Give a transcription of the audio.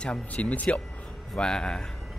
290 triệu và.